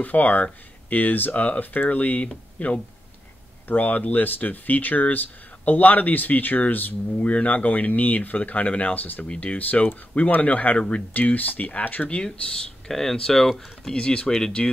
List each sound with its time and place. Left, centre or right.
0.0 s speech: left
12.8 s speech: centre